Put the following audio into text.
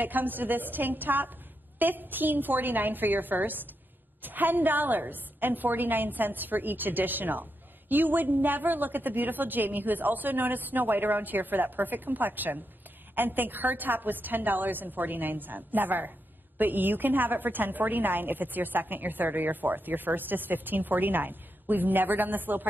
It comes to this tank top, $15.49 for your first, $10.49 for each additional. You would never look at the beautiful Jamie, who is also known as Snow White around here for that perfect complexion, and think her top was $10.49. Never. But you can have it for $10.49 if it's your second, your third, or your fourth. Your first is $15.49. We've never done this low price.